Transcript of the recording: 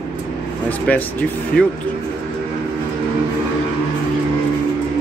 Uma espécie de filtro.